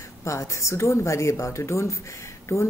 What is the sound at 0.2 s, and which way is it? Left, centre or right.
Speech, left.